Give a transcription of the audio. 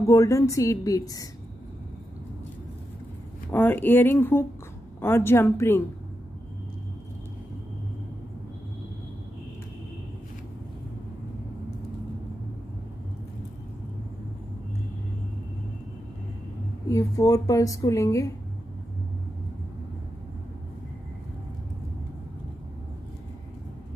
Golden seed beads और earring hook और jump ring. ये 4 पर्ल्स को लेंगे।